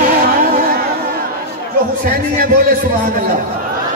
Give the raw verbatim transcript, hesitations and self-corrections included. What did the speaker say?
जो हुसैनी है बोले सुभान अल्लाह।